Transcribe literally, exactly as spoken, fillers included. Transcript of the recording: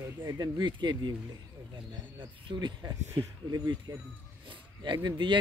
একদিন বিট কে দিয়ে উঠলে চুরি উঠলে বিট কে দিয়ে একদিন দিয়ে।